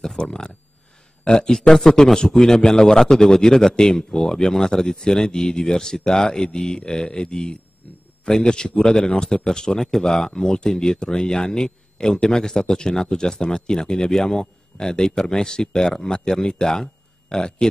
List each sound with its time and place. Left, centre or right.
0.2 s a man's voice: left
1.7 s a man's voice: centre